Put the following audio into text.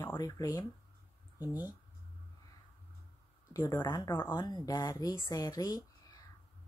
Oriflame ini deodoran roll on dari seri.